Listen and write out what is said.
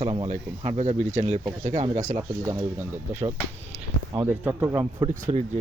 আসসালামু আলাইকুম। হাটবাজার বিডি চ্যানেলের পক্ষ থেকে আমি রাসেল আপনাদের জানাই অভিনন্দন। দর্শক, আমাদের চট্টগ্রাম ফটিকছড়ির যে